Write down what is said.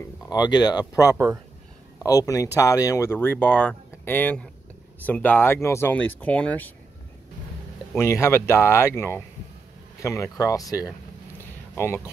I'll get a proper opening tied in with a rebar and some diagonals on these corners. When you have a diagonal coming across here on the